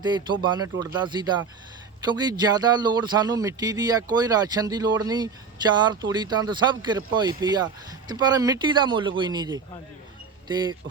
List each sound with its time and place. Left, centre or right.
0.0 s speech: centre